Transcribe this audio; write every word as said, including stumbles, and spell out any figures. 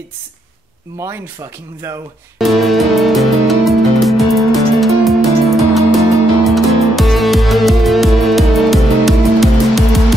It's mind-fucking, though.